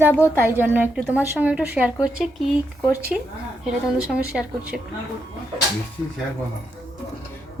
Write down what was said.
যাবো, তাই জন্য একটু তোমার সঙ্গে একটু শেয়ার করছি, কি করছি সেটা তোমাদের সঙ্গে শেয়ার করছি একটু। নিশ্চয়ই শেয়ার করো।